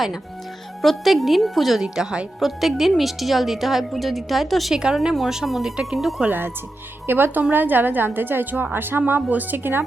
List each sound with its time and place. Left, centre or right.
0.8 s a woman's voice: centre
4.7 s a woman's voice: centre
6.2 s a woman's voice: right